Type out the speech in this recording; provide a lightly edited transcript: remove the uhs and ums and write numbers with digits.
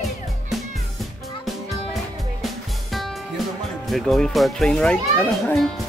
We're going for a train ride. Hello, hi.